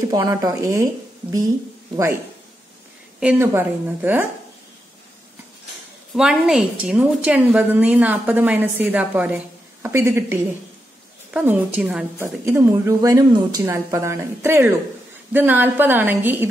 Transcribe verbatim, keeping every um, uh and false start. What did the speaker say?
പോണം കേട്ടോ. A B Y എന്ന് പറയുന്നത് വൺ എയ്റ്റി, നൂറ്റി എൺപത് നീ നാൽപ്പത് മൈനസ് ചെയ്താ പോരെ? അപ്പൊ ഇത് കിട്ടില്ലേ? അപ്പൊ നൂറ്റി നാൽപ്പത്. ഇത് മുഴുവനും നൂറ്റി നാൽപ്പതാണ്, ഇത്രയേ ഉള്ളൂ. ഇത് നാൽപ്പതാണെങ്കിൽ.